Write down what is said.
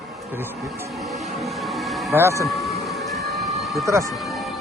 Bridge. ভাই আসেন, ভিতরে আসেন।